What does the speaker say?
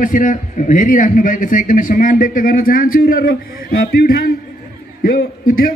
बसेर हेरिराख्नु भएको छ, एकदमै सम्मान व्यक्त गर्न चाहन्छु। र प्युठान यो उद्योग।